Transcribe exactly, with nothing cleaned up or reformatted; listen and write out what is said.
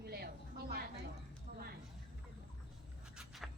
อยู่แล้วกินยาตลอดไม่